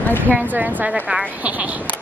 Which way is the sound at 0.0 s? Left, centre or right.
Left.